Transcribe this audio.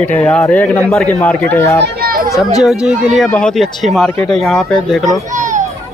है यार, एक नंबर की मार्केट है यार। सब्जी वब्जी के लिए बहुत ही अच्छी मार्केट है यहाँ पे, देख लो।